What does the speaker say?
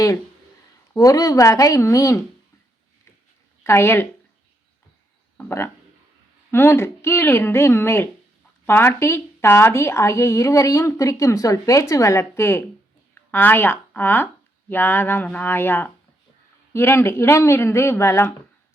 ஒரு வகை மீன் கயல். அப்புறம் 3 கீழிருந்து மேல். பாட்டி தாதி ஆகிய இருவரையும் குறிக்கும் சொல் பேச்சு வழக்கு ஆயா. ஆ யா தான் ஆயா. 2 இடமிருந்து வலம்.